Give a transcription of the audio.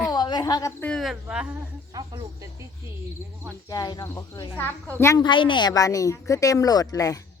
ว่าไปหากระตื่นวะ เอากระลุกแต่ตี 4 ดีใจเนาะบ่เคย ยังไผแหน่บานี่ คือเต็มโหลดแหละ